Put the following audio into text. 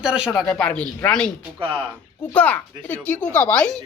1300 টাকায় পারবেন রানিং। কুকা। কুকা, এটা কি কুকা ভাই?